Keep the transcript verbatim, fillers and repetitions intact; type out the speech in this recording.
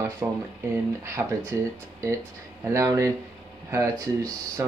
From inhabited it, allowing her to.